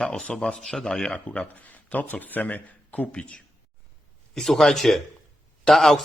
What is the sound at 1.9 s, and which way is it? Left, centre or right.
Speech, left.